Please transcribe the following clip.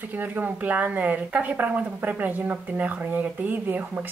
Στο καινούριο μου planner κάποια πράγματα που πρέπει να γίνουν από τη νέα χρονιά, γιατί ήδη έχουμε